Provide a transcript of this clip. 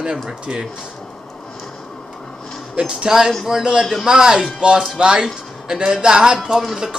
Whatever it takes. It's time for another Demize boss fight, and I had problems with the